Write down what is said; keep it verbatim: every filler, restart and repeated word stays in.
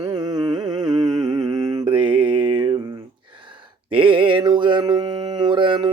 தேனுகனும் முரனும்.